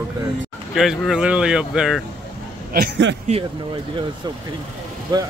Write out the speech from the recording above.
Guys, we were literally up there. He had no idea it was so pink. But